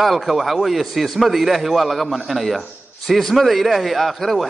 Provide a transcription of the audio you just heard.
Gaalka waxaa weeye siismada Ilaahay waa laga mancinayaa, siismada Ilaahay aakhire.